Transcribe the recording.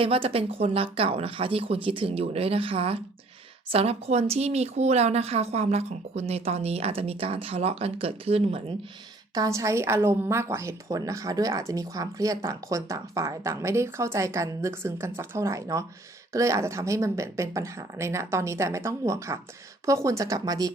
ว่าจะเป็นคนรักเก่านะคะ ที่คุณคิดถึงอยู่ด้วยนะคะ สำหรับคนที่มีคู่แล้วนะคะ ความรักของคุณในตอนนี้อาจจะมีการทะเลาะกันเกิดขึ้นเหมือนการใช้อารมณ์มากกว่าเหตุผลนะคะ ด้วยอาจจะมีความเครียดต่างคนต่างฝ่ายต่างไม่ได้เข้าใจกันลึกซึ้งกันสักเท่าไหร่เนาะก็เลยอาจจะทำให้มันเป็นปัญหาในณตอนนี้แต่ไม่ต้องห่วงค่ะ พวกคุณจะกลับมาดี